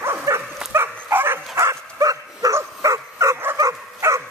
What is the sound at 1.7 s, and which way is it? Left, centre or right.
Bow-wow, right.